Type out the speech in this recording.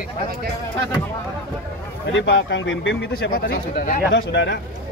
Tadi Pak Kang Pimpim itu siapa tadi? Sudah ada. Sudah ada.